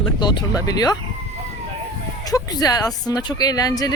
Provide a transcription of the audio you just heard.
Oturulabiliyor. Çok güzel aslında. Çok eğlenceli.